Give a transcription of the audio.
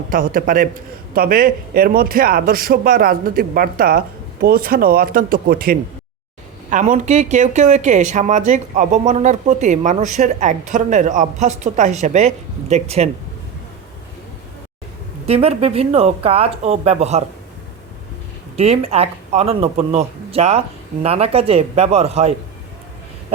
হতে পারে, তবে এর মধ্যে আদর্শ বা রাজনৈতিক বার্তা পৌঁছানো অত্যন্ত কঠিন। এমনকি কেউ কেউ একে সামাজিক অবমাননার প্রতি মানুষের এক ধরনের অভ্যস্ততা হিসেবে দেখছেন। ডিমের বিভিন্ন কাজ ও ব্যবহার। ডিম এক অনন্য পণ্য, যা নানা কাজে ব্যবহার হয়।